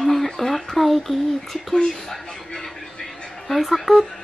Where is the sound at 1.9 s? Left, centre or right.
Centre.